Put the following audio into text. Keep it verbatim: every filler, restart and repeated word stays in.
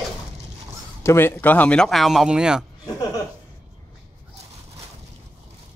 Chuẩn bị cẩn thận bị knock out mông nữa nha.